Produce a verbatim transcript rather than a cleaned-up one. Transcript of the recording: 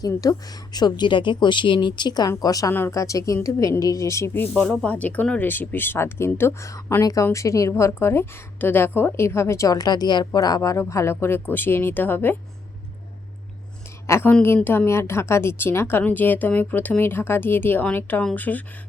কিন্তু সবজিটাকে কষিয়ে নিচ্ছি, কারণ কষানোর কাছে কিন্তু ভেন্ডির রেসিপি বলো বা যে কোনো রেসিপির স্বাদ কিন্তু অনেক অংশে নির্ভর করে। তো দেখো, এইভাবে জলটা দেওয়ার পর আবারও ভালো করে কষিয়ে নিতে হবে। এখন কিন্তু আমি আর ঢাকা দিচ্ছি না, কারণ যেহেতু আমি প্রথমেই ঢাকা দিয়ে দিয়ে অনেকটা অংশের।